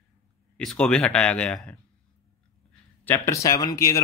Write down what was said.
इसको भी हटाया गया है। चैप्टर 7 की अगर